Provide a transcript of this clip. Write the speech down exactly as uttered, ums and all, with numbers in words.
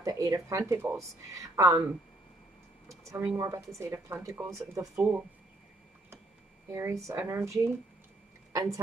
The Eight of Pentacles. Um, tell me more about this Eight of Pentacles. The Fool. Aries energy. And